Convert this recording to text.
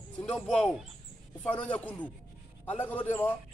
Sindon buwawo. O fano ɲa kundu. Alla garo dema.